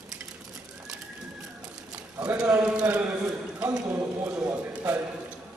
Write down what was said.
景虎の部隊をよそい、関東の北条は撤退。